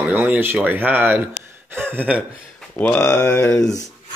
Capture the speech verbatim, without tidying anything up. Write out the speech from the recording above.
The only issue I had was